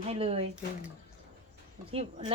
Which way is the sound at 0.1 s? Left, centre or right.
Centre.